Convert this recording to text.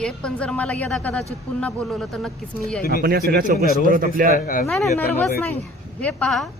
पण जर मला यदा कदाचित पुन्हा बोलवलं तर नक्कीच मी येईल. आपण या सगळ्या चौकशी आपल्या नाही, नर्वस नाही. हे पहा.